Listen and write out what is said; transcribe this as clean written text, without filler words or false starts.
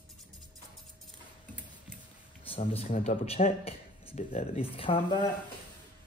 So I'm just going to double check. There's a bit there that needs to come back.